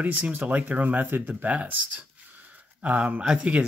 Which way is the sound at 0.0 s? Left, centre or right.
Right.